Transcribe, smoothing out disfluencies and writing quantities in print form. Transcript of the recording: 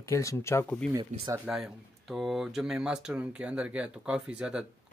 Calcium चाक को भी मैं अपने साथ लाया हूँ। तो जब मैं मास्टर रूम के अंदर गया तो काफ़ी ज़्यादा।